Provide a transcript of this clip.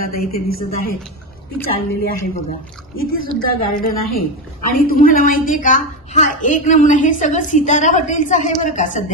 आता इथे दिसत आहे, ती चाललेली आहे बघा. इथे सुद्धा गार्डन आहे. आणि तुम्हाला माहितीये का, हा एक नमुना, हे सगळं सितारा हॉटेलचं आहे बरं का सध्या.